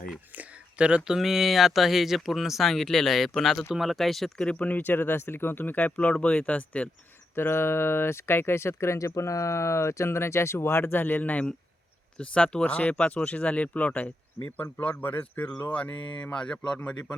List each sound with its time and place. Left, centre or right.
0.3 s speech: centre
4.4 s speech: centre
7.3 s speech: left; by 17.1 s centre